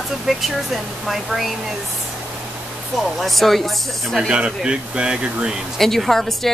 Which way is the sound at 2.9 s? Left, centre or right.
Centre.